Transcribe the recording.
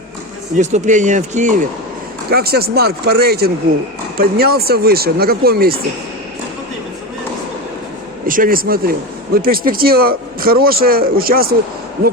Выступление в Киеве. Как сейчас Марк по рейтингу поднялся выше? На каком месте? Еще не смотрел. Но перспектива хорошая, участвует. Ну,